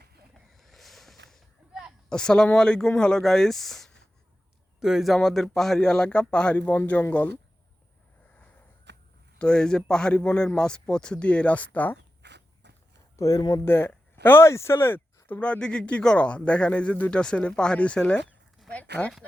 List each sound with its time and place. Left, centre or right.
0.3 s a sound: centre
2.0 s speech: centre
4.8 s speech: centre
9.4 s speech: centre
13.1 s speech: left
13.7 s speech: left